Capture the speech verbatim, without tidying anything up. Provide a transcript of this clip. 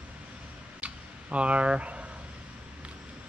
Are.